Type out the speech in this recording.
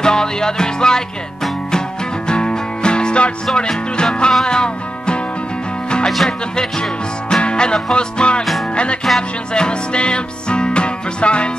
All the others like it. I start sorting through the pile. I check the pictures and the postmarks and the captions and the stamps for signs.